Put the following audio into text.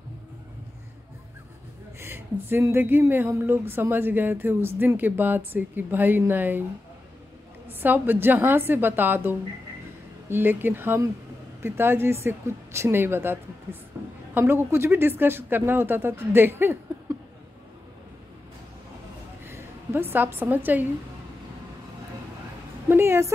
ज़िंदगी में हम लोग समझ गए थे उस दिन के बाद से कि भाई नहीं, सब जहाँ से बता दो, लेकिन हम पिताजी से कुछ नहीं बताते थे। हम लोग को कुछ भी डिस्कस करना होता था तो देख बस आप समझ जाइए, मैंने ऐसा।